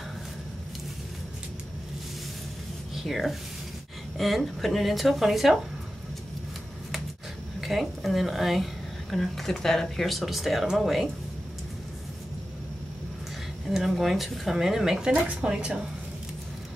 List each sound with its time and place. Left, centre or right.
2.9 s speech: centre
7.6 s speech: centre
13.7 s speech: centre
15.0 s a woman's voice: centre